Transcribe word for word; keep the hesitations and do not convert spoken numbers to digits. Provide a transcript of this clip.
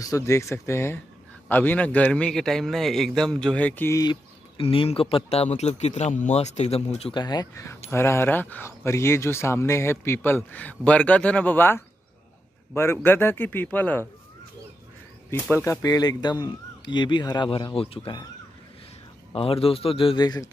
दोस्तों देख सकते हैं अभी ना गर्मी के टाइम ना एकदम जो है कि नीम का पत्ता मतलब कितना मस्त एकदम हो चुका है, हरा हरा। और ये जो सामने है पीपल, बरगद है ना बाबा, बरगद है कि पीपल है? पीपल का पेड़ एकदम ये भी हरा भरा हो चुका है। और दोस्तों जो देख सकते।